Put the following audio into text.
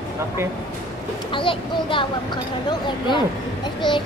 Okay. I let go that one because I don't like that. It's really.